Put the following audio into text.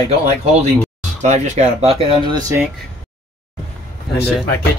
I don't like holding, so I've just got a bucket under the sink. I sit my kitchen.